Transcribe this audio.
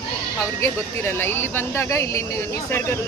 ಅವ್ರಿಗೆ ಗೊತ್ತಿರಲ್ಲ. ಇಲ್ಲಿ ಬಂದಾಗ ಇಲ್ಲಿ ನಿಸರ್ಗ.